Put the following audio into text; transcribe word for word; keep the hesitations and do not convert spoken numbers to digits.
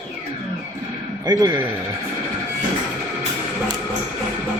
아이고, 예, 예.